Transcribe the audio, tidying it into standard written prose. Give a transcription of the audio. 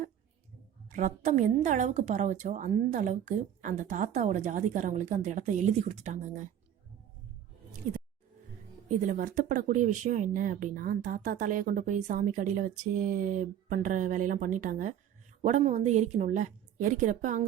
ரத்தம் எந்த அளவுக்கு பரவுச்சோ அந்த அளவுக்கு அந்த தாத்தாவோட ஜாதிக்காரவங்களுக்கு அந்த இடத்த எழுதி கொடுத்துட்டாங்கங்க. இதில் வருத்தப்படக்கூடிய விஷயம் என்ன அப்படின்னா, தாத்தா தலையை கொண்டு போய் சாமிக்கு அடியில் வச்சு பண்ணுற வேலையெல்லாம் பண்ணிட்டாங்க. உடம்பு வந்து எரிக்கணும்ல, எரிக்கிறப்ப அங்கே.